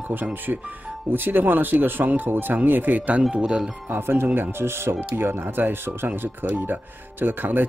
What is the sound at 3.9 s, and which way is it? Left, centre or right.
Speech, right.